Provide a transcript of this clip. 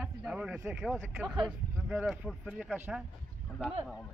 اول سکرات که فل فری قشنگ.